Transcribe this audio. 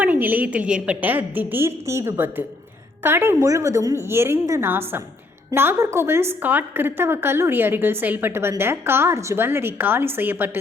நிலையத்தில் ஏற்பட்ட திடீர் தீ விபத்து, கடை முழுவதும் எரிந்து நாசம். நாகர்கோவில் ஸ்காட் கிறித்தவ கல்லூரி அருகில் செயல்பட்டு வந்த கார் ஜுவல்லரி காலி செய்யப்பட்டு.